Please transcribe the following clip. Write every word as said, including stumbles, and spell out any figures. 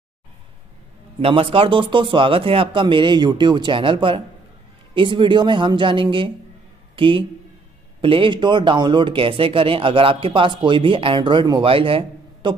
नमस्कार दोस्तों, स्वागत है आपका मेरे यूट्यूब चैनल पर। इस वीडियो में हम जानेंगे कि play store download कैसे करें। अगर आपके पास कोई भी एंड्रॉयड मोबाइल है तो।